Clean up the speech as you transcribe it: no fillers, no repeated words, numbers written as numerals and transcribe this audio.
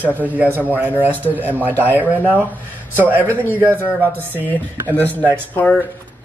I feel like you guys are more interested in my diet right now. So everything you guys are about to see in this next part